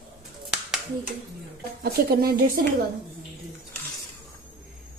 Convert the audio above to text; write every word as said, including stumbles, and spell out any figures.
ठीक है, अब क्या करना है? डेढ़ से लगा दूँ।